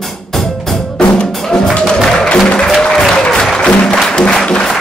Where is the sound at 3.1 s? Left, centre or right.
Centre.